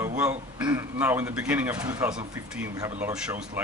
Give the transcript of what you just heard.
Well, now in the beginning of 2015 we have a lot of shows.